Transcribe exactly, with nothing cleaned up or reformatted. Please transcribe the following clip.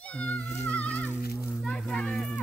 Hare Hare Hare Rama Hare Rama.